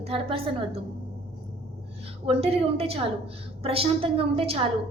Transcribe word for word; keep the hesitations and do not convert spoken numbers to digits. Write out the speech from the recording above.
Third person వద్దు. ఒంటరిగా ఉంటే చాలు, ప్రశాంతంగా ఉంటే చాలు.